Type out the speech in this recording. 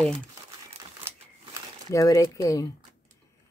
Ya veréis que.